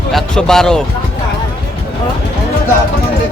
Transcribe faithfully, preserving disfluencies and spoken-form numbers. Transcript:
একশো বারো।